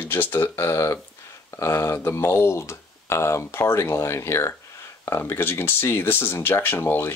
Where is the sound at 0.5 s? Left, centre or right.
Left.